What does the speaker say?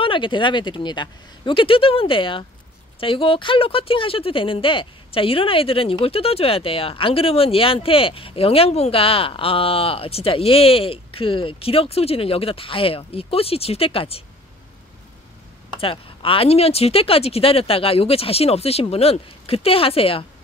시원하게 대답해 드립니다. 이렇게 뜯으면 돼요. 자, 이거 칼로 커팅 하셔도 되는데, 자, 이런 아이들은 이걸 뜯어줘야 돼요. 안 그러면 얘한테 영양분과 진짜 얘 그 기력 소진을 여기다 다 해요. 이 꽃이 질 때까지. 자, 아니면 질 때까지 기다렸다가 요게 자신 없으신 분은 그때 하세요.